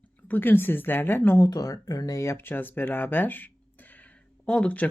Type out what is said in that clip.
Bugün sizlerle nohut örneği yapacağız beraber. Oldukça